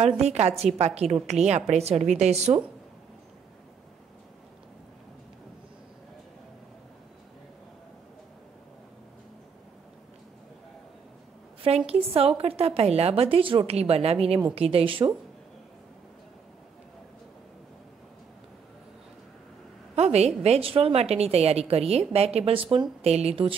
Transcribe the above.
અડધી કાચી પાકી રોટલી આપણે ચડવી દઈશું. ફ્રેન્કી સર્વ કરતાં પહેલાં બધી જ રોટલી બનાવીને મૂકી દઈશું. હવે વેજ રોલ માટેની તૈયારી કરીએ. 2 ટેબલસ્પૂન તેલ લીધું છે.